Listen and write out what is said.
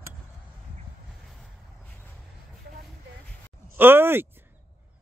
어이!